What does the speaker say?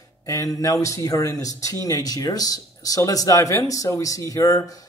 And now we see her in his teenage years. So let's dive in. So we see her.